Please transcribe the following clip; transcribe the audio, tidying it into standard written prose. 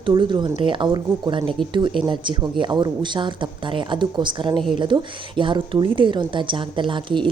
ತುಳಿದ್ರು ಅಂದರೆ ಅವ್ರಿಗೂ ಕೂಡ ನೆಗೆಟಿವ್ ಎನರ್ಜಿ ಹೋಗಿ ಅವರು ಹುಷಾರು ತಪ್ತಾರೆ. ಅದಕ್ಕೋಸ್ಕರನೇ ಹೇಳೋದು, ಯಾರು ತುಳಿದೇ ಇರೋಂಥ ಜಾಗದಲ್ಲಿ ಹಾಕಿ.